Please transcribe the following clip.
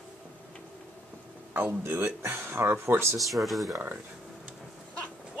I'll do it. I'll report Cicero to the guard.